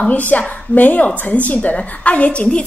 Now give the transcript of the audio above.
一下没有诚信的人啊，也警惕。